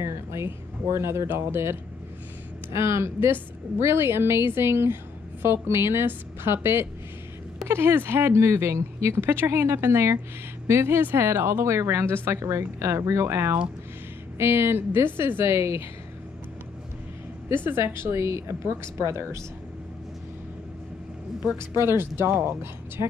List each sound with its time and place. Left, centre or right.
0.0 s speech: right
2.7 s a woman's voice: right
15.1 s a woman's voice: right
15.4 s a woman's voice: right
17.5 s a woman's voice: right
17.8 s a woman's voice: right
21.5 s a woman's voice: right